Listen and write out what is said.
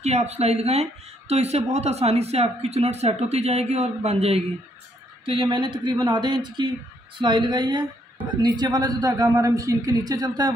की आप सिलाई लगाएं तो इससे बहुत आसानी से आपकी चुनट सेट होती जाएगी और बन जाएगी। तो ये मैंने तकरीबन आधे इंच की सिलाई लगाई है। नीचे वाला जो धागा हमारा मशीन के नीचे चलता है।